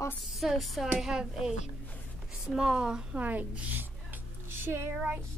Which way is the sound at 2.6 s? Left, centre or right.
Centre.